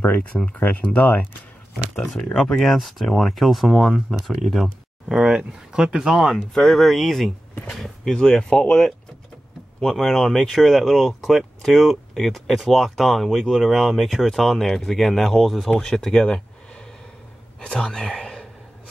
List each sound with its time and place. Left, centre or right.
0.3 s speech: left
2.1 s speech: centre
2.6 s speech: centre
6.3 s speech: centre
17.6 s speech: centre